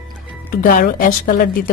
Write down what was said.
একটু গাঢ় ash colour দিতে।